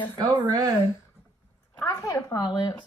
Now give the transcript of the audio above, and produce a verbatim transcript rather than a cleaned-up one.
Go red. I can't apply lips.